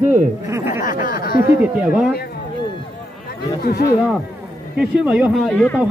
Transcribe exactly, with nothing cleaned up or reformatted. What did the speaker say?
Xwb, xwb tiag tiag quá. Xwb xwb à, cái xwb mà yếu hà yếu tao.